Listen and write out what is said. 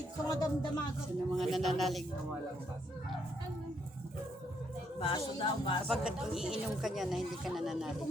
Sino mga nananalig? Baso daw, baso. Sapagkat kung iinom ka niya na hindi ka nananalig.